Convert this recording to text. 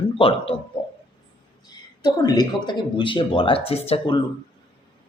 কর্তব্য। তখন লেখক তাকে বুঝিয়ে বলার চেষ্টা করল।